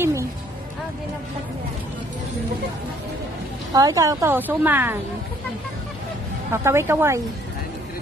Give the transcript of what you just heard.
Eh. Ah, binablag niya. Oh, ikaw to, suman. Oh, kaway-kaway.